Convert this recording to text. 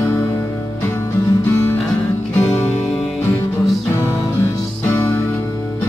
Aquí postrado estoy.